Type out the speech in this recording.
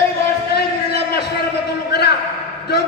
এই বয়সটাই মাস্টারের মতো লোকেরা।